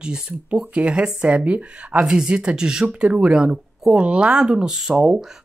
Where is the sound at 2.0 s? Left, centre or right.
Centre.